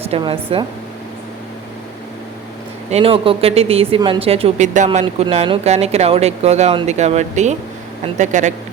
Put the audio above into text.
Customers. నేను ఒక్కొక్కటి తీసి మంచిగా చూపిద్దాం అనుకున్నాను, కానీ క్రౌడ్ ఎక్కువగా ఉంది కాబట్టి అంత కరెక్ట్.